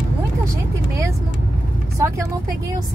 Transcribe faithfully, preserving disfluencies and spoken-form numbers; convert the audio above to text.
Muita gente mesmo. Só que eu não peguei o